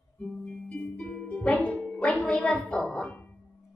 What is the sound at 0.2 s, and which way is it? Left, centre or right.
Music, centre.